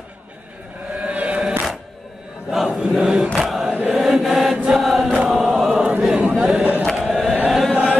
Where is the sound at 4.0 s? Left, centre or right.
Centre.